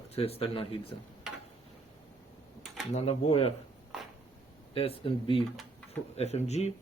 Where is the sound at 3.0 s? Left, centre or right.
Left.